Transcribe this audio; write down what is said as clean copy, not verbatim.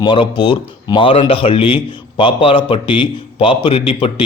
Morappur, Marandahalli, Papparapatti, Pappireddipatti.